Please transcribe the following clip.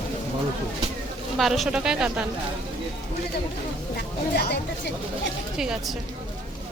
1200 টাকায় কাতান। ঠিক আছে।